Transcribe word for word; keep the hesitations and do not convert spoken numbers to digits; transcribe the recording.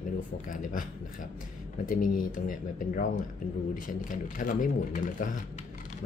ไม่รู้โฟกัสได้ป่ะนะครับ มันจะมีตรงเนี้ยมันเป็นร่องอ่ะเป็นรูที่ใช้ในการดูดถ้าเราไม่หมุนเนี่ยมันก็